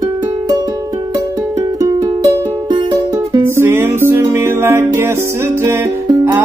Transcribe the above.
It seems to me like yesterday.